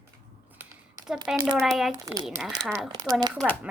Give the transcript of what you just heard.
จะเป็นโดรายากินะคะ ตัวนี้คือแบบ